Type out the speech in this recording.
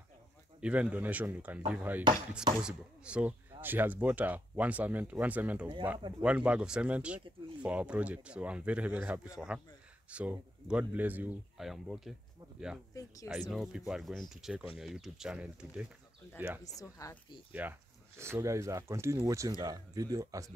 Even donation you can give her if it's possible. So she has bought one bag of cement for our project. So I'm very, very happy for her. So God bless you, I am Boke. Yeah. Thank you. so I know people are going to check on your YouTube channel today. And I'll be so happy. Yeah. So guys, continue watching the video as